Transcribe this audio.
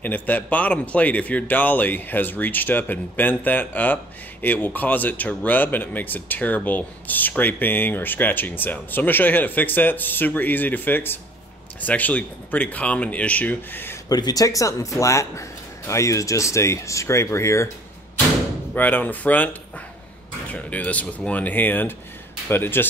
And if that bottom plate, if your dolly has reached up and bent that up, it will cause it to rub and it makes a terrible scraping or scratching sound. So I'm going to show you how to fix that. Super easy to fix. It's actually a pretty common issue. But if you take something flat, I use just a scraper here, right on the front. I'm trying to do this with one hand, but it just